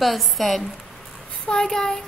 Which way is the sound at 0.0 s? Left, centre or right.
Centre.